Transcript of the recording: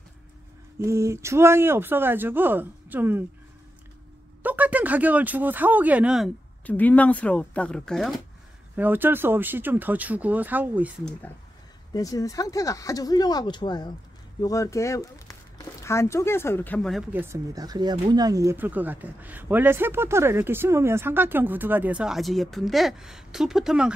이 주황이 없어가지고 좀 똑같은 가격을 주고 사오기에는 좀 민망스럽다 그럴까요? 어쩔 수 없이 좀 더 주고 사오고 있습니다. 대신 상태가 아주 훌륭하고 좋아요. 요거 이렇게 반 쪼개서 이렇게 한번 해보겠습니다. 그래야 모양이 예쁠 것 같아요. 원래 세 포터를 이렇게 심으면 삼각형 구두가 돼서 아주 예쁜데 두 포터만.